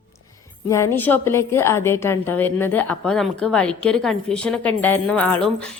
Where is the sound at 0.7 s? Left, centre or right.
Centre.